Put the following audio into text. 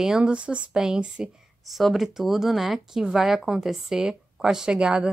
Suspense sobre tudo, né, que vai acontecer com a chegada.